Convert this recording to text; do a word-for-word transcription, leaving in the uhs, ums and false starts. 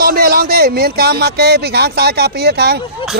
មានឡងទេមានការម៉ាកេពីខាងខ្សែការពារខាង។